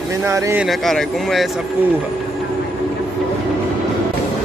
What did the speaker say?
Vem na arena, caralho, como é essa porra?